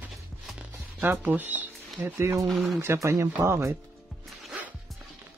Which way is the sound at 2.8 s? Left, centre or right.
Right.